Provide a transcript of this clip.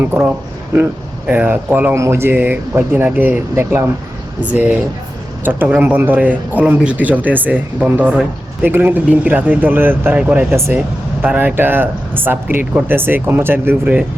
করো। কলম, ওই যে কয়েকদিন আগে দেখলাম যে চট্টগ্রাম বন্দরে কলম বিরতি চলতেছে বন্দরে। এগুলো কিন্তু বিএনপি রাজনৈতিক দলের তারাই করাইতেছে, তারা একটা চাপ ক্রিয়েট করতেছে কর্মচারীদের উপরে।